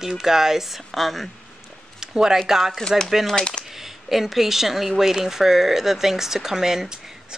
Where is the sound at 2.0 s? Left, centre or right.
Centre.